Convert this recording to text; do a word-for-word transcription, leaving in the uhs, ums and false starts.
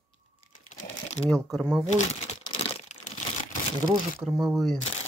Мел кормовой, дрожжи кормовые.